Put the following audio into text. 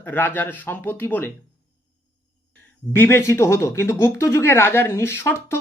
রাজার সম্পত্তি বলে বিবেচিত হতো। কিন্তু গুপ্ত যুগে রাজার নিঃশর্ত